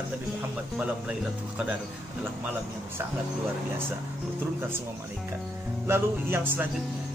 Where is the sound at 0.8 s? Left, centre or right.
Centre.